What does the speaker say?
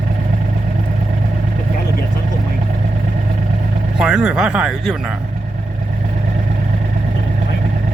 เป็นการระเบียบสังคมใหม่ หอยมันไปฟ้าถ่ายอยู่ที่มันน่ะ ต้องไป